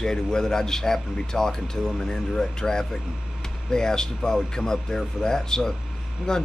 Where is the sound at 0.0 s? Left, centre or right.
Centre.